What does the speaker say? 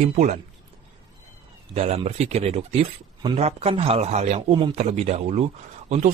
Kesimpulan. Dalam berpikir deduktif, menerapkan hal-hal yang umum terlebih dahulu untuk